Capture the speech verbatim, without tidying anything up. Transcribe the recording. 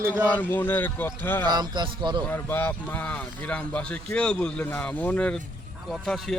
আমার মনের কথা কাম কাজ করো। আমার বাপ মা গ্রামবাসী কেউ বুঝলে না মনের কথা।